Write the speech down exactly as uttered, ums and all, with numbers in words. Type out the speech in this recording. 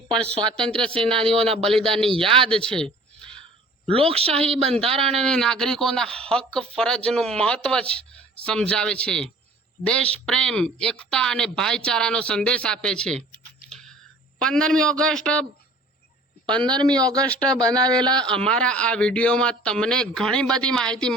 પણ સ્વાતંત્ર્ય સેનાનીઓના બલિદાનની યાદ છે. લોકશાહી બંધારણ અને નાગરિકોના હક ફરજનું મહત્વ સમજાવે છે. દેશ પ્રેમ, એકતા અને ભાઈચારાનો સંદેશ આપે છે. પંદરમી ઓગસ્ટ પંદરમી ઓગસ્ટ બનાવેલા અમારા આ વિડીયોમાં તમને ઘણી બધી માહિતી.